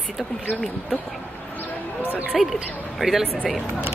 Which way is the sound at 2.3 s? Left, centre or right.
Centre.